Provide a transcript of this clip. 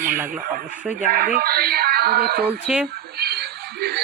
কেমন লাগলো অবশ্যই জানাবে। পুজো চলছে।